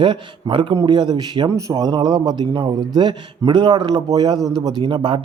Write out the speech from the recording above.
மறுக்க முடியாத விஷயம். ஸோ அதனால தான் பார்த்தீங்கன்னா அவர் வந்து மிடில் ஆர்டரில் போயாவது வந்து பார்த்தீங்கன்னா.